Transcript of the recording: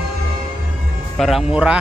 Barang murah.